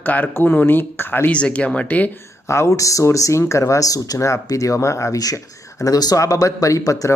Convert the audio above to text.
કારકુનોની ખાલી જગ્યા માટે આઉટસોર્સિંગ કરવા સૂચના આપી દેવામાં આવી છે. અને દોસ્તો, આ બાબત પરિપત્ર.